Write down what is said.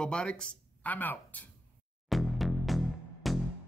Robotics, I'm out.